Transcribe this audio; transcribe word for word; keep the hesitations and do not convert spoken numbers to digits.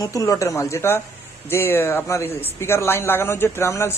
নতুন লটের মাল, যেটা যে আপনার স্পিকার লাইন লাগানোর যে টার্মিনাল।